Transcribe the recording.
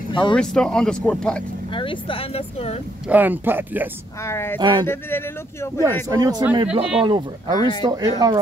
Aristo underscore Pat. Aristo underscore. And Pat, yes. All right. And I'll definitely look you up. Yes, and you'll see me blog all over. Aristo,